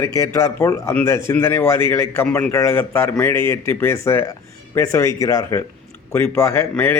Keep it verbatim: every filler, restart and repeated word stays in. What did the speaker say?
அதற்கேற்றாற்போல் அந்த சிந்தனைவாதிகளை கம்பன் கழகத்தார் மேடையேற்றி பேச பேச வைக்கிறார்கள். குறிப்பாக மேடை.